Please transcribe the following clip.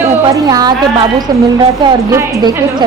ऊपर ही यहाँ आके बाबू से मिल रहे थे और गिफ्ट देके।